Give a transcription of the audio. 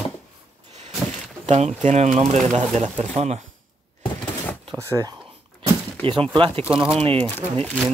Tienen el nombre de las personas. Entonces, y son plásticos, no son ni.